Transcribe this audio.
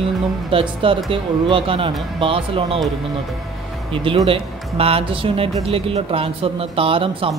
നിന്നും ഡച്ച് താരത്തെ ഒഴിവാക്കാനാണ് ബാഴ്സലോണ ഒരുങ്ങുന്നത്. ഇതിലൂടെ മാഞ്ചസ്റ്റർ യുണൈറ്റഡിലേക്കുള്ള ട്രാൻസ്ഫറിന് താരം.